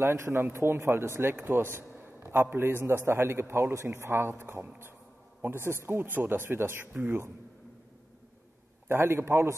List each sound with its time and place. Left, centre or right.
0.0 s a man's voice: right
5.7 s speech: right
8.8 s speech: right